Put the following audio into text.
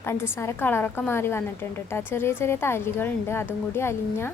പഞ്ചസാര കളറൊക്കെ മാറി വന്നിട്ടുണ്ട് കേട്ടോ. ചെറിയ ചെറിയ തരികളുണ്ട്, അതും കൂടി അലിഞ്ഞാൽ.